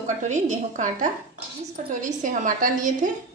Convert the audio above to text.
कटोरी गेहूं का आटा, जिस कटोरी से हम आटा लिए थे।